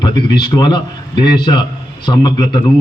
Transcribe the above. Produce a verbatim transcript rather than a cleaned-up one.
పద్ధతికి తీసుకోవాలా. దేశ సమగ్రతను.